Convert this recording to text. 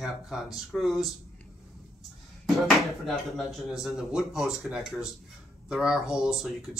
Tapcon screws. The other thing I forgot to mention is in the wood post connectors, there are holes so you could